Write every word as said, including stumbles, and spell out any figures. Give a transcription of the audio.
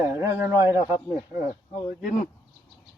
ได้น้อยๆแล้วครับนี่เออเอากิน